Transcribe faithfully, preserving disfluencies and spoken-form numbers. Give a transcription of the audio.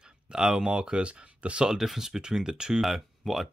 The hour markers, the subtle difference between the two. Uh, what I